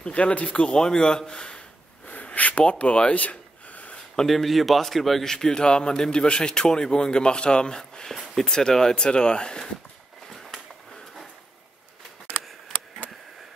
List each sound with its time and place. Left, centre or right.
0.0 s speech: left
0.6 s speech: left
2.0 s a sound: left
3.0 s gasp: left
4.3 s speech: centre
5.2 s speech: centre
10.2 s a sound: centre